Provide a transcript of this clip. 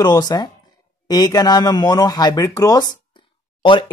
cross है, एक का नाम है मोनोहाइब्रिड क्रॉस और